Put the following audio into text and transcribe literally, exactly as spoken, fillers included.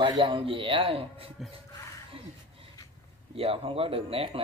Hoa văn vẽ giờ không có đường nét nữa.